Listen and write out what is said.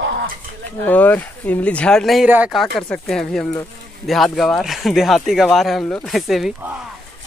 और इमली झड़ नहीं रहा है, क्या कर सकते हैं अभी हम लोग, देहात गवार देहाती गवार है हम लोग ऐसे भी।